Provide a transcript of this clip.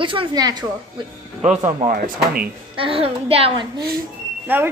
Which one's natural? Both of them are. It's honey. That one. Now we're